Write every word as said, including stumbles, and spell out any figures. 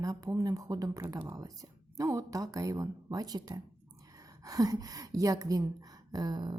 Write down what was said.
Вона повним ходом продавалася. Ну, от так, Avon, бачите, як він е,